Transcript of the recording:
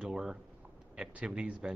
Activities,